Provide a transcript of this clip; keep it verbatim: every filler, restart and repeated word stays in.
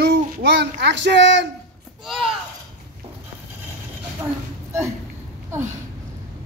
Two, one, action!